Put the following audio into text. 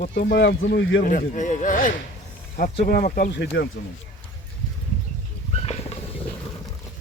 প্রথমবার আনছো ইয়ের মধ্যে 700 গ্রাম একটা আলু, সেইটা আনছো।